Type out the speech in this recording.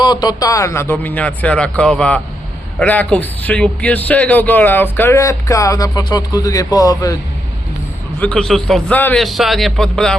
Totalna dominacja Rakowa. Raków strzelił pierwszego gola, Oskar Repka na początku drugiej połowy wykorzystał zamieszanie pod bramką.